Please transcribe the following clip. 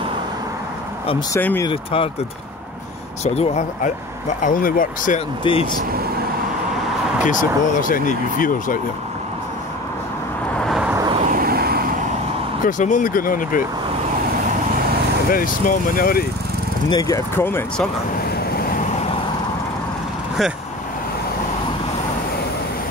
I'm semi-retarded, so I don't have, I only work certain days, in case it bothers any of you viewers out there. Of course, I'm only going on about a very small minority of negative comments, aren't I?